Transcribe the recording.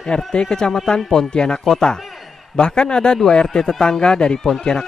RT Kecamatan Pontianak Kota. Bahkan ada 2 RT tetangga dari Pontianak.